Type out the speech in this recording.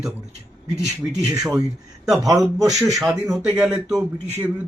করেছে ব্রিটিশের সহযোগিতা। তা ভারতবর্ষের স্বাধীন হতে গেলে তো ব্রিটিশের বিরুদ্ধে।